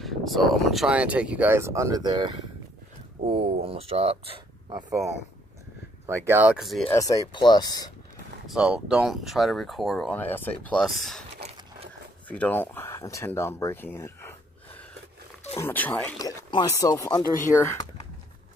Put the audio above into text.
So I'm gonna try and take you guys under there. Ooh, almost dropped my phone. My Galaxy S8 Plus. So don't try to record on an S8 Plus if you don't intend on breaking it. I'm gonna try and get myself under here.